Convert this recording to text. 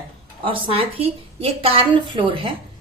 और साथ ही ये कॉर्न फ्लोर है।